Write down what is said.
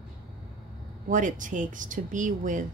What it takes to be with.